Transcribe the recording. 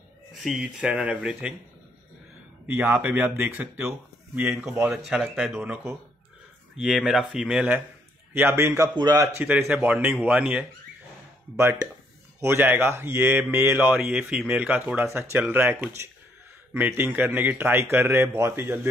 Seeds and everything. यहाँ पे भी आप देख सकते हो, ये इनको बहुत अच्छा लगता है दोनों को। ये मेरा फीमेल है, ये अभी इनका पूरा अच्छी तरह से बॉन्डिंग हुआ नहीं है, बट हो जाएगा। ये मेल और ये फीमेल का थोड़ा सा चल रहा है, कुछ मेटिंग करने की ट्राई कर रहे हैं, बहुत ही जल्दी।